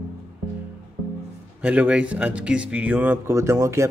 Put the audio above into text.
hello guys, आज की इस वीडियो में आपको बताऊंगा कि आप